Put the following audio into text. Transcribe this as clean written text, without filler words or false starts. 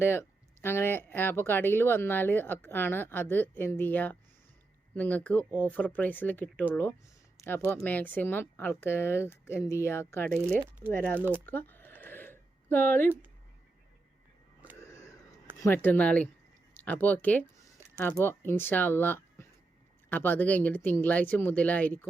അങ്ങനെ അപ്പോൾ കടയിൽ വന്നാൽ ആണ് അത് എന്ത് ചെയ്യുക, നിങ്ങൾക്ക് ഓഫർ പ്രൈസിൽ കിട്ടുള്ളൂ. അപ്പോൾ മാക്സിമം ആൾക്കാർ എന്ത് ചെയ്യുക, കടയിൽ വരാൻ നോക്കുക, നാളെയും മറ്റന്നാളെയും. അപ്പോൾ ഓക്കെ, അപ്പോൾ ഇൻഷാ അള്ളാ. അപ്പോൾ അത് കഴിഞ്ഞിട്ട് തിങ്കളാഴ്ച മുതലായിരിക്കും.